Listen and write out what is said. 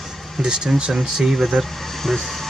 distance and see whether this